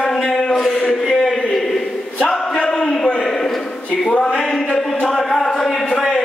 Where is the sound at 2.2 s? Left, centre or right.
Centre.